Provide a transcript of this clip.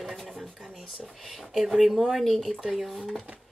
Lang naman kami. So, every morning, ito yung